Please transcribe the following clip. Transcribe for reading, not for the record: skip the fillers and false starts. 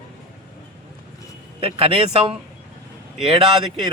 అంటే కనీసం ఏడాదికి.